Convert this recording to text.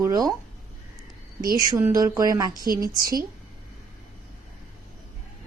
গুঁড়ো দিয়ে সুন্দর করে মাখিয়ে নিচ্ছি।